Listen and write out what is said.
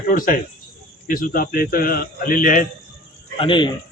राठोड साहेब हे सुद्धा आपल्या इथं आलेले आहेत आणि.